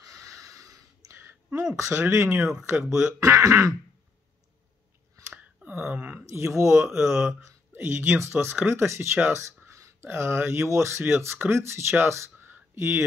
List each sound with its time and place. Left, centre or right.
0.0 s a sound: right
1.8 s speech: right
3.2 s speech: right
5.3 s a sound: right
6.0 s speech: right
6.9 s speech: centre
7.2 s speech: right
10.0 s speech: right